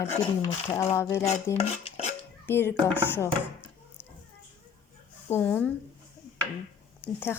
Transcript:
Bir yumurta əlavə elədim. Bir qaşıq un.